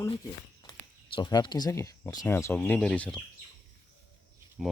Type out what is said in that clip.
চোখে আটকিছে কি? মোর ছায়া চোখ দিয়ে বেরিয়েছে তো।